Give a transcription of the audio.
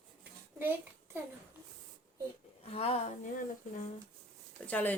Date ક્યાં? હા, ને લખના. તો ચાલો.